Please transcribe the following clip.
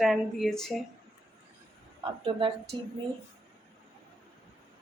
Stand দিয়েছে। After that TV.